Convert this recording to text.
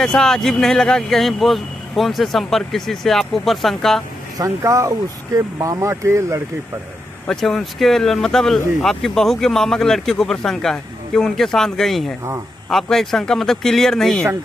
ऐसा अजीब नहीं लगा कि कहीं वो फोन से संपर्क किसी से आपके ऊपर शंका? शंका उसके मामा के लड़के पर है। अच्छा, उसके मतलब आपकी बहू के मामा के लड़के के ऊपर शंका है कि उनके साथ गई है। हाँ। आपका एक शंका मतलब क्लियर नहीं है।